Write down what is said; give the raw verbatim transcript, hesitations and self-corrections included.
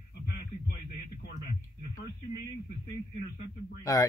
Of passing plays, they hit the quarterback. In the first two meetings, the Saints intercepted Brady. All right.